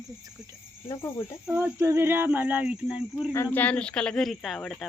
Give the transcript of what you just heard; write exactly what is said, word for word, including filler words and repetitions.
कुठं नको कुठं. अहो, तो बी रामा लावित नाही पूर्ण. आमच्या अनुष्काला घरीच आवडतं.